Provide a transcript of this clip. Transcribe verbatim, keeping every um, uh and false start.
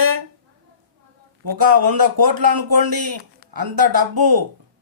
ఒక వంద కోట్లు అనుకోండి, అంత డబ్బు.